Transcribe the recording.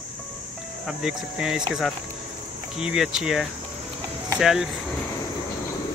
आप देख सकते हैं इसके साथ की भी अच्छी है, सेल्फ।